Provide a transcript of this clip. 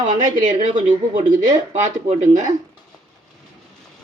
வெங்காயத்தில் ஏற்கனவே கொஞ்சம் உப்பு போட்டுக்குது, பார்த்து போட்டுங்க.